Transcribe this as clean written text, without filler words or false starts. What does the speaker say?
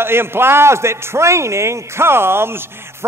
Implies that training comes